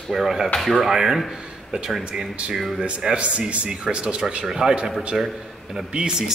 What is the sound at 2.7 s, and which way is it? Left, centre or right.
A man's voice, centre.